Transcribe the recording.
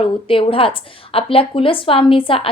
तेवढाच आपल्या कुलस्वामिनीचा.